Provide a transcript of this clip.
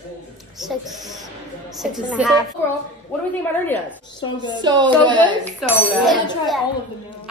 6. 6.5. Girl, what do we think about Ernie Nuts? So good. So good. So good. I'm going to try all of them now.